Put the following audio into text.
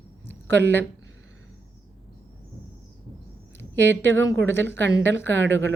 കൊല്ലം. ഏറ്റവും കൂടുതൽ കണ്ടൽക്കാടുകളുള്ള.